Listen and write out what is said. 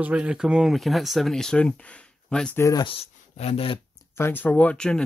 Right now, come on, we can hit 70 soon. Let's do this. And thanks for watching.